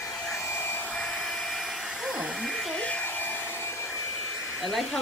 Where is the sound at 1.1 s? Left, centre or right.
Centre.